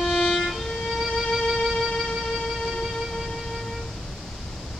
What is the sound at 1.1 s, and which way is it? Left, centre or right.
Music, centre.